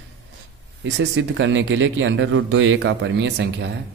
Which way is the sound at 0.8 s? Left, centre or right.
Right.